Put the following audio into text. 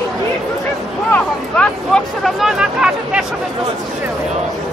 Йдіть уже з Богом, вас Бог все одно накаже те, що ви заслужили.